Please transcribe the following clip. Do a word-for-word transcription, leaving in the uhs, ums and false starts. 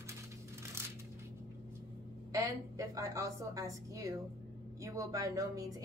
And if I also ask you, you will by no means